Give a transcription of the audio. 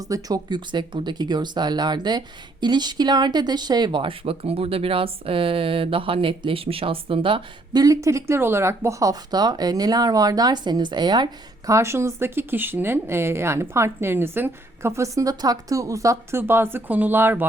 Da çok yüksek buradaki görsellerde. İlişkilerde de şey var. Bakın burada biraz daha netleşmiş aslında. Birliktelikler olarak bu hafta neler var derseniz eğer, karşınızdaki kişinin yani partnerinizin kafasında taktığı, uzattığı bazı konular var.